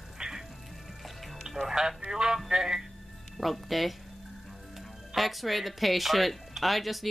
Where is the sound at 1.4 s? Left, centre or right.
Centre.